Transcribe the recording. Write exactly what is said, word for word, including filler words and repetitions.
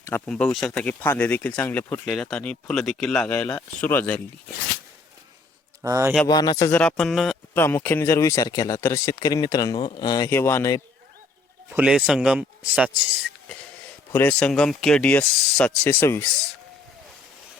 आपण बघू शकता की फांद्या देखील चांगल्या फुटलेल्या आहेत आणि फुलं देखील लागायला सुरुवात झालेली. अ, ह्या वाहनाचा जर आपण प्रामुख्याने जर विचार केला तर शेतकरी मित्रांनो, अ, हे वाहन आहे फुले संगम सातशे, फुले संगम के डी एस सातशे सव्वीस.